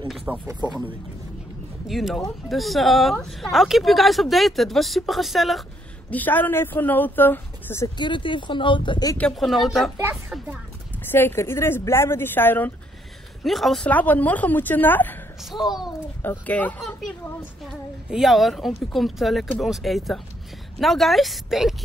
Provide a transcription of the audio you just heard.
Eentje staan voor volgende week. You know. Dus I'll keep you guys updated. Het was super gezellig. Die Sharon heeft genoten. Zijn security heeft genoten. Ik heb genoten. Ik heb het best gedaan. Zeker. Iedereen is blij met die Sharon. Nu gaan we slapen, want morgen moet je naar school. Oké. Ook oompie bij ons thuis. Ja hoor, oompie komt lekker bij ons eten. Nou guys, thank you.